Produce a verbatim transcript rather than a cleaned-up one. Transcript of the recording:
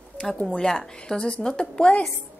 acumulada. Entonces no te puedes